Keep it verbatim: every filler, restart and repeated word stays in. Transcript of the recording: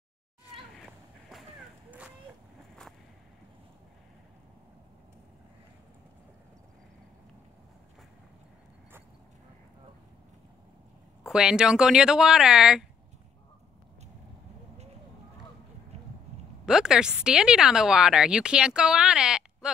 Quinn, don't go near the water. Look, they're standing on the water. You can't go on it. Look.